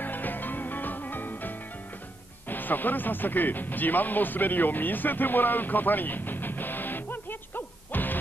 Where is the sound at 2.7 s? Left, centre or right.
Left.